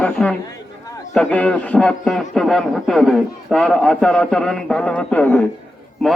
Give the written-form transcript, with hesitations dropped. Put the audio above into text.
তাকে সৎ চরিত্রবান হতে হবে, তার আচার আচরণ ভালো হতে হবে।